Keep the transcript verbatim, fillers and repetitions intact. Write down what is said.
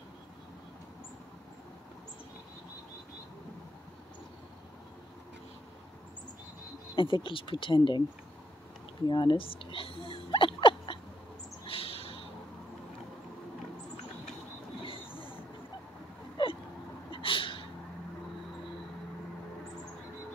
I think he's pretending, to be honest.